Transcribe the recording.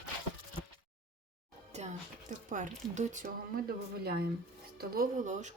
Так, тепер до цього ми додаємо столову ложку.